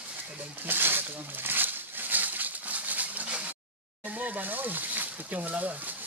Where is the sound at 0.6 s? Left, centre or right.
Right.